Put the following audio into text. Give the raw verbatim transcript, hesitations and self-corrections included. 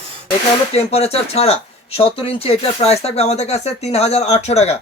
এটা হলো টেম্পারেচার ছাড়া সত্তর ইঞ্চি, এটার প্রাইস থাকবে আমাদের কাছে তিন হাজার আটশো টাকা।